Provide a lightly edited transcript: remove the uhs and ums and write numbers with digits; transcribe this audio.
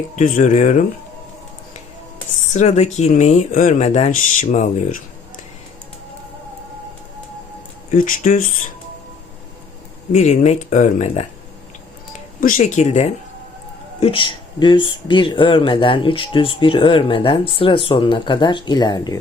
Düz örüyorum. Sıradaki ilmeği örmeden şişime alıyorum. 3 düz, bir ilmek örmeden. Bu şekilde 3 düz, bir örmeden, 3 düz, bir örmeden sıra sonuna kadar ilerliyor.